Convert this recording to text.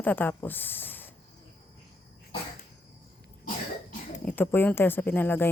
Tatapos. Ito po yung tiles na pinalagay.